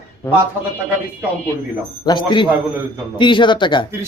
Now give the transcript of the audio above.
5,000 টাকা ডিসকাউন্ট করে দিলাম Last প্রবাসী ভাই বোনদের জন্য। 30,000 টাকা।